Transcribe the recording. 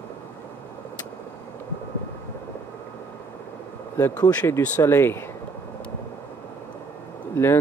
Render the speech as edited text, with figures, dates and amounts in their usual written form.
Le coucher du soleil, l'un